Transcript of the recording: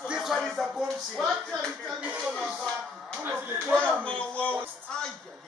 This one is a bombshell. Wacha Richarlison abaki. Wow. Ay.